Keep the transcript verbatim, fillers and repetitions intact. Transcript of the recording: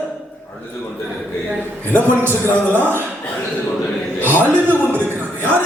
அழுது கொண்டு நிற்கையில். என்ன பண்ணிட்டு இருக்கிறாங்களா? அழுது கொண்டு நிற்கையில். அழுது கொண்டிருக்கிறாங்க. யார்?